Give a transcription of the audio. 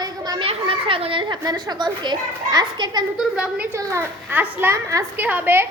আমি এখন স্বাগত জানাচ্ছি আপনাদের সকলকে। আজকে একটা নতুন ব্লগ নিয়ে আসলাম। আজকে হবে।